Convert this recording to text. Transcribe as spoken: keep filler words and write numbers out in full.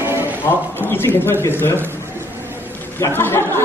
아, 이 층 괜찮으시겠어요? 이 안